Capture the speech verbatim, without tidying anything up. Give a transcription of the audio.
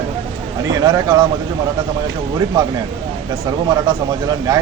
आणि येणाऱ्या काळामध्ये जे मराठा समाजाच्या उर्वरित मागण्या आहेत, त्या सर्व मराठा समाजाला न्याय.